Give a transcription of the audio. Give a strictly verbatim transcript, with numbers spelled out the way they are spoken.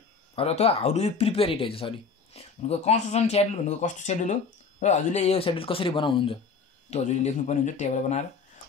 अथवा how do you prepare it है, सरी, भनेको कन्स्ट्रक्सन सेड्युल भनेको कस्तो सेड्युल हो र हजुरले यो सेड्युल कसरी बनाउनुहुन्छ, त्यो हजुरले लेख्नुपर्ने हुन्छ टेबल बनाएर।